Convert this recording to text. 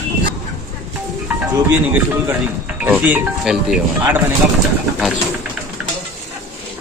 जो भी है निगोशिएबल कर देंगे। हेल्दी है। हेल्दी है। 8 महीने का बच्चा। अच्छा।